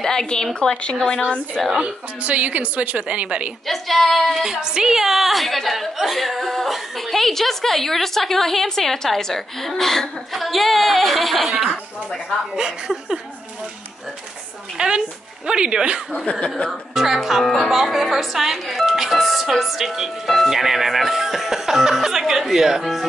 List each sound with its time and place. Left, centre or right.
0.0 s a woman's voice: centre
0.6 s speech: left
0.9 s a woman's voice: centre
1.7 s speech: centre
2.2 s a woman's voice: right
3.6 s a woman's voice: centre
4.3 s a woman's voice: centre
12.5 s speech: centre
14.8 s a woman's voice: centre
16.3 s speech: left
16.9 s a woman's voice: centre